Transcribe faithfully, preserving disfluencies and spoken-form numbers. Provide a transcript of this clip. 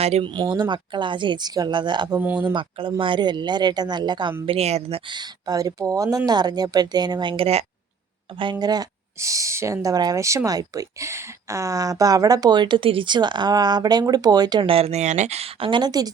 മൂന്ന് മക്കളാണ് ചേച്ചിക്കുള്ളത്. അപ്പോൾ മൂന്ന് മക്കളുമാരും എല്ലാവരുമായിട്ടും നല്ല കമ്പനിയായിരുന്നു. അപ്പോൾ അവർ പോന്നെന്നറിഞ്ഞപ്പോഴത്തേനും ഭയങ്കര ഭയങ്കര എന്താ പറയുക, വിഷമമായിപ്പോയി. അപ്പോൾ അവിടെ പോയിട്ട് തിരിച്ച് അവിടെയും കൂടി പോയിട്ടുണ്ടായിരുന്നു ഞാൻ. അങ്ങനെ തിരിച്ച്.